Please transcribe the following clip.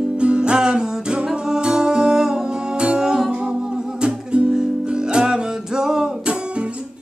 I'm a dog. I'm a dog.